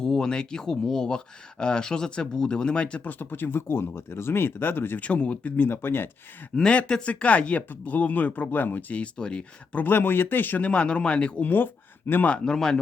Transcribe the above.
На яких умовах, що за це буде. Вони мають це просто потім виконувати. Розумієте, да, друзі? В чому от підміна понять? Не ТЦК є головною проблемою цієї історії. Проблемою є те, що нема нормальних умов, нема нормального.